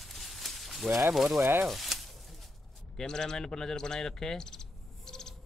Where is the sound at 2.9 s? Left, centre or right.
Centre.